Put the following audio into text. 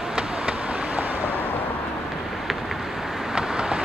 (no speech)